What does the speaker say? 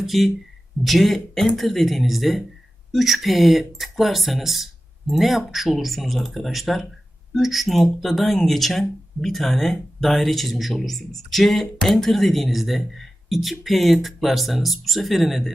Ki C Enter dediğinizde 3P'ye tıklarsanız ne yapmış olursunuz arkadaşlar? 3 noktadan geçen bir tane daire çizmiş olursunuz. C Enter dediğinizde 2P'ye tıklarsanız bu sefer ne?